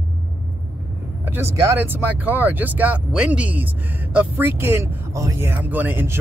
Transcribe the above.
I just got into my car, just got Wendy's. A freaking, oh yeah, I'm gonna enjoy.